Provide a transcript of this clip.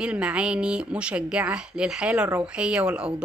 معاني مشجعة للحالة الروحية والأوضاع.